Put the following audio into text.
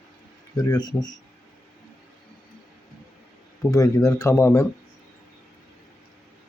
Görüyorsunuz. Bu bölgeler tamamen.